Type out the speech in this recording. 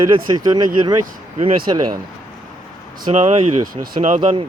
Devlet sektörüne girmek bir mesele yani. Sınavına giriyorsunuz. Sınavdan